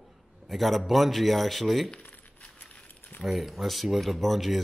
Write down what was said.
I got a bungee actually. Wait, let's see what the bungee is.